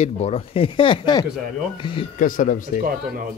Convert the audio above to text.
Két bor. Legközelebb, jó? Köszönöm szépen. Kartonnal.